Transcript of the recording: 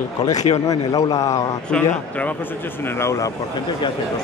Colegio, ¿no? En el aula tuya. Son trabajos hechos en el aula por gente que hace cosas.